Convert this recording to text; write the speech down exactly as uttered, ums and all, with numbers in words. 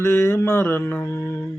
మరణం.